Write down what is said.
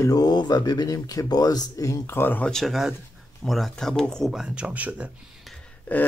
و ببینیم که باز این کارها چقدر مرتب و خوب انجام شده.